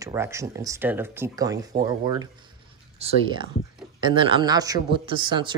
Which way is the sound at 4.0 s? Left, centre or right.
Centre.